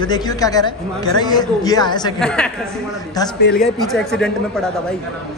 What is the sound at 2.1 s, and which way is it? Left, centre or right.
Speech, centre.